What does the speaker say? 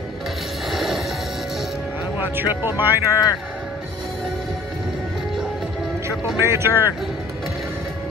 I want triple minor. Triple major.